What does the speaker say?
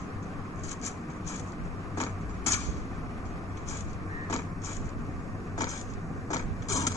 (no speech)